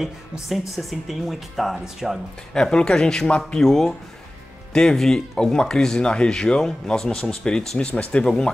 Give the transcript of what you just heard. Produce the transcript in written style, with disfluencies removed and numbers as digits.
Uns 161 hectares, Thiago. Pelo que a gente mapeou, teve alguma crise na região, nós não somos peritos nisso, mas teve alguma